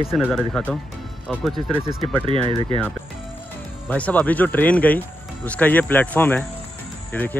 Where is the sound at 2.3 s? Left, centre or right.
Right.